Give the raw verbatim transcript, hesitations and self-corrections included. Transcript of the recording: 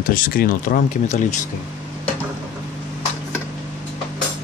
Тачскрин от рамки металлической.